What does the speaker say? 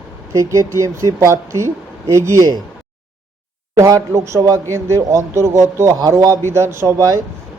থেকে টিএমসি প্রার্থী এগিয়ে। হাট লোকসভা কেন্দ্রের অন্তর্গত হারোয়া বিধানসভায়।